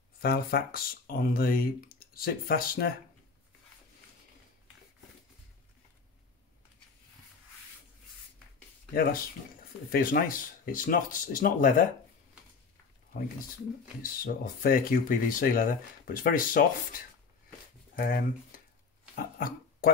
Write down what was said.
Filofax on the zip fastener. Yeah, it feels nice. It's not leather. I think it's sort of fake UPVC leather, but it's very soft. I quite